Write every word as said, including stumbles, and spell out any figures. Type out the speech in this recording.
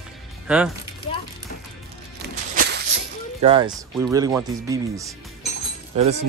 Huh? Yeah. Guys, we really want these B Bs. Let us